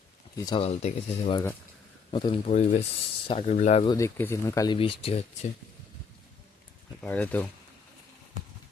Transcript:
সকাল থেকে শেষে বারকার নতুন পরিবেশ। আগের ব্লগও দেখতেছিলাম, কালি বৃষ্টি হচ্ছে বাইরে তো।